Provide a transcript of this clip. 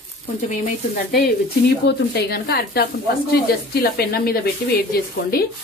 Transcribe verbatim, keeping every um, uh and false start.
కొంచెం ఏమైతుందంటే చినిగిపోతుంటాయి కనుక అరిటాకును ఫస్ట్ జస్ట్ ఇలా పెన్నం మీద పెట్టి వేడి చేసుకోండి.